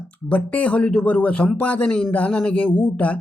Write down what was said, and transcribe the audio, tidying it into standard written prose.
ಬಟ್ಟೆ ಹೊಲಿದು ಬರುವ ಸಂಪಾದನೆಯಿಂದ ನನಗೆ ಊಟ.